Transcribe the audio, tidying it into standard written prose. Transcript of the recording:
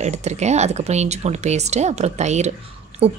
எடுத்திருக்கேன். அதுக்கப்புறம் இஞ்சி பூண்டு பேஸ்ட்டு, அப்புறம் தயிர், உப்பு.